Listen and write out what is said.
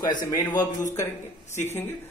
ऐसे main verb use करेंगे, सीखेंगे।